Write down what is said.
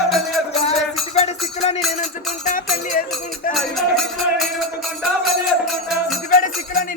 సిద్దిపేట సిక్కులని నేను ఉంచుకుంటా, పెళ్లి చేసుకుంటా. సిద్దిపేట సిక్కులని.